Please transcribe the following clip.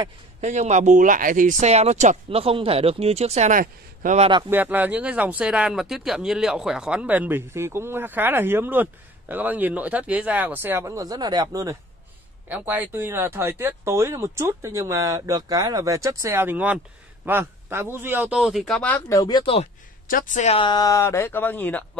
Thế nhưng mà bù lại thì xe nó chật, nó không thể được như chiếc xe này. Và đặc biệt là những cái dòng sedan mà tiết kiệm nhiên liệu, khỏe khoắn, bền bỉ thì cũng khá là hiếm luôn. Đấy, các bác nhìn nội thất ghế da của xe vẫn còn rất là đẹp luôn này. Em quay tuy là thời tiết tối một chút thế nhưng mà được cái là về chất xe thì ngon. Vâng, tại Vũ Duy Auto thì các bác đều biết rồi, chất xe đấy các bác nhìn ạ.